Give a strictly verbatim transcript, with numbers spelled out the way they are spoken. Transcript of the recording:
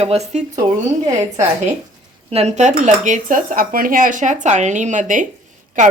व्यवस्थित चोळून घ्यायचं आहे. नंतर लगेचच आपण ह्या अशा चाळणीमध्ये.